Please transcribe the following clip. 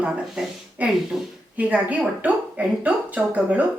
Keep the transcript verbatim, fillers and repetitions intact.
ಆಗುತ್ತೆ ಎಂಟು. ಹೀಗಾಗಿ ಒಟ್ಟು ಎಂಟು ಚೌಕಗಳು.